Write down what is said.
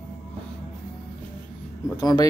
বর্তমান ভাই।